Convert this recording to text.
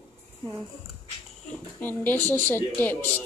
And this is a tips.